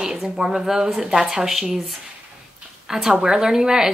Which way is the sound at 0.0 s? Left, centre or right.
Centre.